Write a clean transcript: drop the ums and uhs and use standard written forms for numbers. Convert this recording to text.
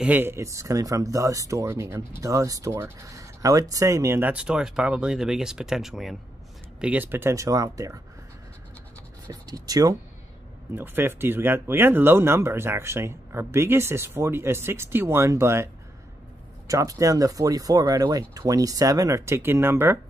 Hit, it's coming from the store, man. The store. I would say, man, that store is probably the biggest potential, man. Biggest potential out there. 52. No 50s. We got low numbers, actually. Our biggest is 61, but drops down to 44 right away. 27, our ticket number.